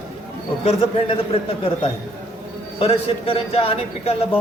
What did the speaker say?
कर्ज फेडण्याचा प्रयत्न करत आहे. परत शेतकऱ्यांच्या अनेक पिकांना भाव.